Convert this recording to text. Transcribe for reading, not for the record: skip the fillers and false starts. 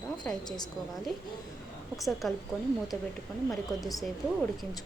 Fry చేసుకోవాలి. ఒకసారి కలుపుకొని మూత పెట్టుకొని మరి కొద్దిసేపు ఉడికించుకోవాలి.